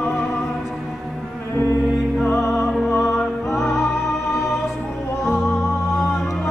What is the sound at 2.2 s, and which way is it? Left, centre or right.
Music, centre.